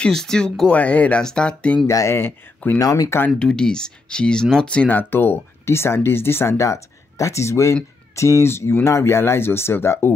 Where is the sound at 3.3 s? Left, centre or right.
Centre.